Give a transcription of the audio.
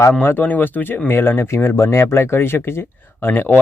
આ મહત્ત્વની વસ્તુ છે, મેલ અને ફિમેલ બંને એપ્લાય કરી શકે છે અને.